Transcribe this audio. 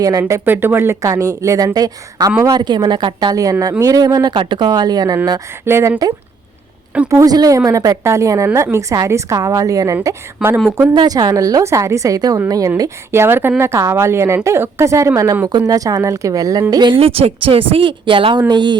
అని అంటే పెట్టుబడులకు కానీ, లేదంటే అమ్మవారికి ఏమైనా కట్టాలి అన్నా, మీరేమైనా కట్టుకోవాలి అని అన్నా, లేదంటే పూజలో ఏమైనా పెట్టాలి అని అన్నా మీకు శారీస్ కావాలి అని అంటే మన ముకుందా ఛానల్లో శారీస్ అయితే ఉన్నాయండి. ఎవరికన్నా కావాలి అని అంటే ఒక్కసారి మన ముకుందా ఛానల్కి వెళ్ళండి, వెళ్ళి చెక్ చేసి ఎలా ఉన్నాయి.